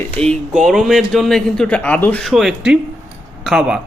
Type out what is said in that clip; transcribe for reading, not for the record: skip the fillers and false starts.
এই গরমের জন্য কিন্তু এটা আদর্শ একটি খাবার।